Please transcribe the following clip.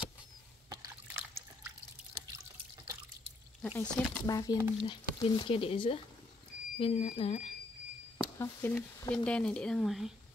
Rồi, anh xếp 3 viên đây, viên kia để giữa. Viên đó. Không, viên đen này để ra ngoài.